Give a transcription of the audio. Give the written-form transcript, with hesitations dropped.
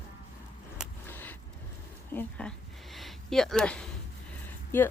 นี่ค่ะ เยอะเลย เยอะ